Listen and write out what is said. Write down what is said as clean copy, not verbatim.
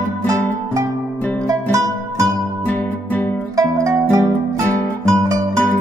(no speech)